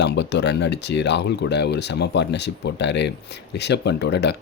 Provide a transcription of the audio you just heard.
51 run அடித்து ராகுல் கூட ஒரு செம பார்ட்னர்ஷிப் போட்டார். ரிஷப் பண்டோட டக்.